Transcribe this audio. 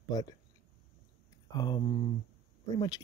But pretty much